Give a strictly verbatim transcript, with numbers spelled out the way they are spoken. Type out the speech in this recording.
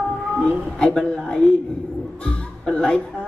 นี่ไอ้บันไล บันไลซะ